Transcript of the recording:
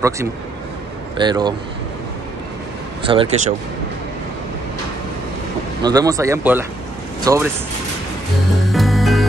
Próximo. Pero pues a ver qué show. Nos vemos allá en Puebla. Sobres.